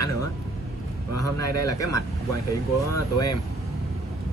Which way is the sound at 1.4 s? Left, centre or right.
Left.